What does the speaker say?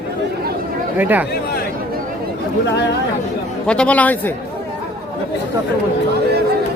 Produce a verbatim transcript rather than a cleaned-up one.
এটা কত বলা হয়েছে?